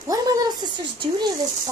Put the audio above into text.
What do my little sisters do to this?